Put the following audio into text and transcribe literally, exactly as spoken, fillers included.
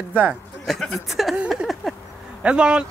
At the time. That's why I don't,